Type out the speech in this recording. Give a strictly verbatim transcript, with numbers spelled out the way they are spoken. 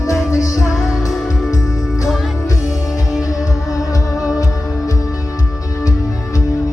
ได้แต่ฉัน คนเดียว